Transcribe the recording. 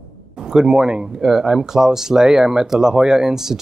Good morning. I'm Klaus Ley. I'm at the La Jolla Institute.